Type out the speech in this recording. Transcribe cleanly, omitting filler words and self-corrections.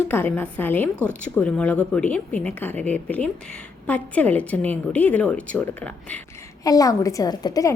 കറി മസാലയും കുറച്ച് കുരുമുളക് പൊടിയും പിന്നെ കറിവേപ്പിലയും പച്ച വെളിച്ചെണ്ണയും കൂടി ഇതിൽ ഒഴിച്ചു കൊടുക്കണം. എല്ലാം കൂടി ചേർത്തിട്ട്.